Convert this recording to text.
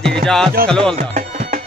جی، اعجاز کھلول دا۔